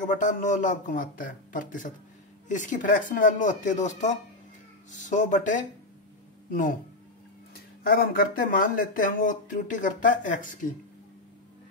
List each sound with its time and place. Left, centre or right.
0.0 s speech: left
7.8 s speech: left